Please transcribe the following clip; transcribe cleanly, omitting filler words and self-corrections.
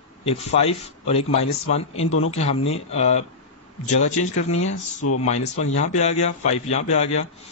एक 5 और एक -1, इन दोनों के हमने जगह चेंज करनी है। सो -1 यहाँ पे आ गया, 5 यहाँ पे आ गया।